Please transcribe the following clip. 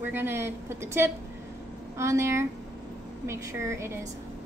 We're gonna put the tip on there, make sure it is